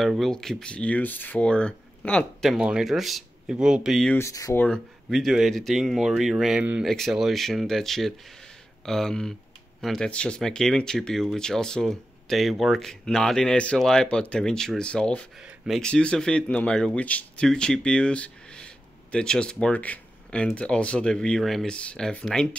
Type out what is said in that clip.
I will keep used for not the monitors. It will be used for video editing, more VRAM, acceleration, that shit. And that's just my gaming GPU, which also they work not in SLI, but DaVinci Resolve makes use of it, no matter which two GPUs, they just work. And also the VRAM is, I have 90.